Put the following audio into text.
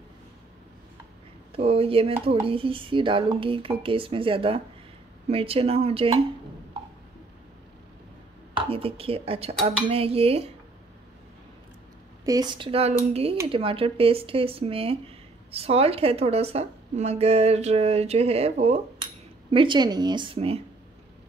तो ये मैं थोड़ी सी डालूँगी क्योंकि इसमें ज़्यादा मिर्चें ना हो जाएं। ये देखिए। अच्छा, अब मैं ये पेस्ट डालूँगी। ये टमाटर पेस्ट है, इसमें सॉल्ट है थोड़ा सा, मगर जो है वो मिर्चें नहीं है इसमें।